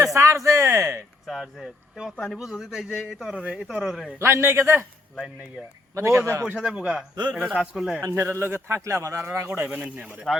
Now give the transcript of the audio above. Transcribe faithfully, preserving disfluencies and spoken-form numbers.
চার্জে। চার্জে তে অত আনি বুঝো যে এই যে এই তররে এই তররে। লাইন নাই গেছে। লাইন নাই গিয়া। ও যে মানে কেন? পয়সা দেবো গা এটা চার্জ করলে। আন্নের লগে থাকলে আমার আর রাগ উড়াইবেন না আমারে।